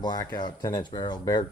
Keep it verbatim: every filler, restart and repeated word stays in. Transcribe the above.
Blackout ten inch barrel Bear.